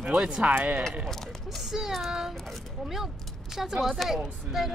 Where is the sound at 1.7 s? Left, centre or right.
Centre.